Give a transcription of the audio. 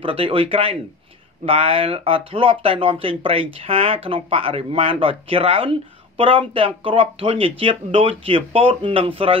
ប្រទេសអ៊ុយក្រែន ដែលធ្លាប់តែនាំចេញប្រេងឆាក្នុងបរិមាណដ៏ច្រើន ព្រមទាំងគ្រាប់ធញ្ញជាតិដូចជាពោតនិងស្រូវ។